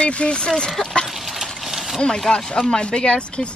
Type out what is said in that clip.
Three pieces. Oh my gosh, of my big ass.